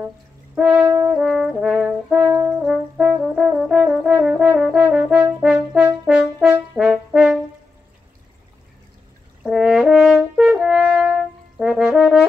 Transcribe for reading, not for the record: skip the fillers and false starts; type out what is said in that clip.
(no speech)